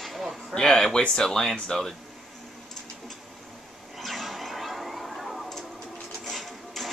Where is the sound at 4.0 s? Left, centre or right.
Centre.